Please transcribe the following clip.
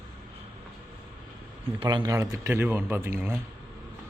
இந்த பழங்காலத்து டெலிஃபோன் பார்த்தீங்களா?